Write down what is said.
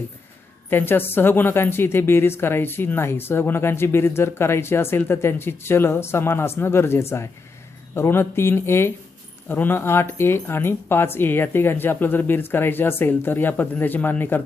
त्यांच्या सहगुणकांची इथे बेरीज करायची नाही. सहगुणकांची बेरीज जर करायची असेल तर त्यांची चल समान असणं गरजेचं आहे. ऋण 3a, ऋण 8a आणि 5a या तिघांची आपल्याला जर बेरीज करायची असेल तर या पद्धतीने त्याची मांडणी करता.